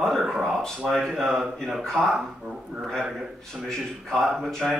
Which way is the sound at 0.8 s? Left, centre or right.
Centre.